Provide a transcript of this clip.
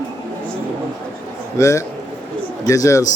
Ve gece yarısı.